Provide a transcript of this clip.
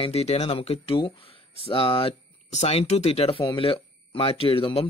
തീറ്റേനെ നമുക്ക് 2 സൈൻ 2 തീറ്റയുടെ ഫോമിൽ മാറ്റി എഴുതുമ്പം.